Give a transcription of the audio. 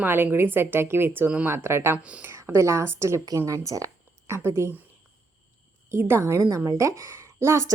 മാലയും കൂടി സെറ്റാക്കി വെച്ചു എന്ന് മാത്രം കേട്ടോ. അപ്പോൾ ലാസ്റ്റ് ലുക്ക് ഞാൻ കാണിച്ചു തരാം. അപ്പോൾ ഇതാണ് നമ്മളുടെ ലാസ്റ്റ്.